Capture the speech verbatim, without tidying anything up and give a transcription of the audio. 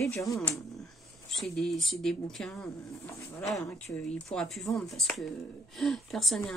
Hein. C'est des, des bouquins euh, voilà, hein, qu'il ne pourra plus vendre parce que personne n'est.